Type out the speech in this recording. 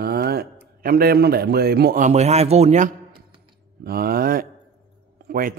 Đấy. Em đây em đang để 12V nhá. Đấy. Quay.